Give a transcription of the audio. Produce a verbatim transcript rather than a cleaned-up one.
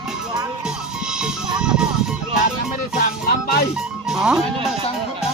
อาจารย์ยังไม่ได้สั่งลำไป อ๋อ ยังไม่ได้สั่ง.